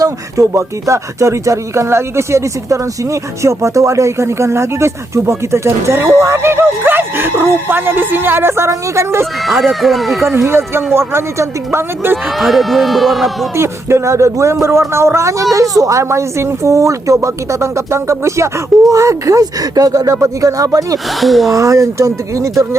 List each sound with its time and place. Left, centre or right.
0.0 s speech: right
9.5 s speech: centre
10.9 s speech: right
12.1 s speech: centre
13.6 s speech: right
21.2 s speech: centre
21.5 s speech: right